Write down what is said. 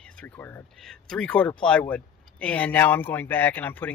Three-quarter plywood. And now I'm going back and I'm putting